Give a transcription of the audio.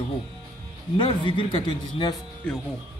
9,99 euros.